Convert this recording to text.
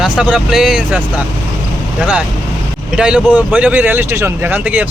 রাস্তা পুরো প্লেন রাস্তা দেখা। এটা হইলো ভৈরবী রেল স্টেশন, যেখান থেকে।